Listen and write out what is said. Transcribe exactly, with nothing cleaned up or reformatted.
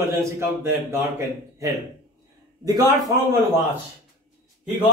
Emergency comes, that guard can help. The guard found one watch. He got.